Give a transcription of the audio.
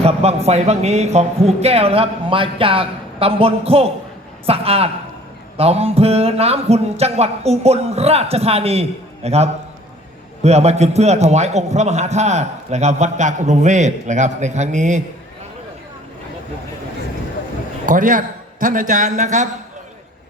ครับบั้งไฟบั้งนี้ของครูแก้วนะครับ มาจากตำบลโคกสะอาด อำเภอน้ำขุนจังหวัดอุบลราชธานีนะครับ เพื่อมาจุดเพื่อถวายองค์พระมหาธาตุนะครับ วัดกลางอุดมเวทนะครับ ในครั้งนี้ ขออนุญาตท่านอาจารย์นะครับ